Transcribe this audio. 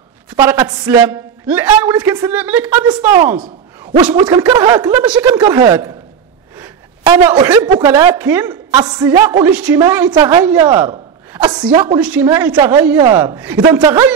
في طريقه السلام، الآن وليت كنسلم لك à distance. واش وليت كنكرهك؟ لا، ماشي كنكرهك، أنا أحبك، لكن السياق الاجتماعي تغير، السياق الاجتماعي تغير. إذا تغير.